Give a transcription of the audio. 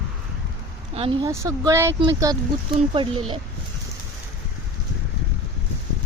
आणि ह्या सगळ्या एकमेकात गुंतून पडलेल्या आहेत.